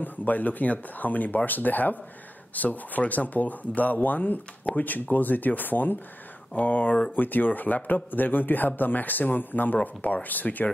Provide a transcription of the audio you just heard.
By looking at how many bars they have. So for example, the one which goes with your phone or with your laptop, they're going to have the maximum number of bars which are